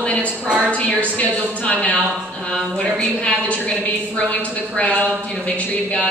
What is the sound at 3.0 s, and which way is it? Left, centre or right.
A woman's voice, left.